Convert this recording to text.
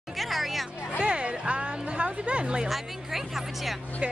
Good, how are you? Good. How have you been lately? I've been great. How about you? Good.